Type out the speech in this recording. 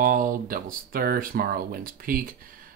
Wall, Devil's Thirst, Morrowind's Peak.